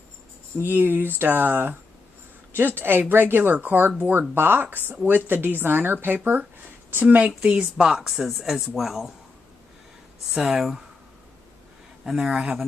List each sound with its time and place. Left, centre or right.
0.7 s speech: right
7.2 s speech: centre
10.3 s speech: centre
12.0 s speech: centre
12.3 s speech: centre